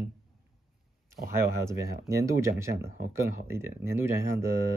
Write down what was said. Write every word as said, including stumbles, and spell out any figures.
哦，还有还有这边还有年度奖项的，哦，更好一点，年度奖项的。